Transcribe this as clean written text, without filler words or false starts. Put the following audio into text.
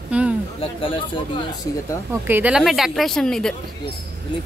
ಎಲ್ಲ colours design ಸಿಗುತ್ತಾ. Okay, ಇದೆಲ್ಲಮೇ decoration ಇದು. ಎಸ್, ಇಲ್ಲಿ.